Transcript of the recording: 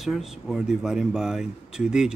Or dividing by two digits.